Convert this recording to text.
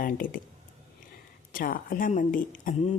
లాంటిది. చాలామంది.